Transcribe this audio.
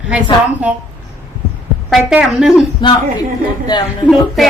ให้26ไปแต้มหนึ่ง เนาะ หลุดแต้มหนึ่ง หลุดแต้